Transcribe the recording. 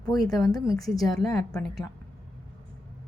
இப்போது இதை வந்து மிக்சி ஜாரில் ஆட் பண்ணிக்கலாம்.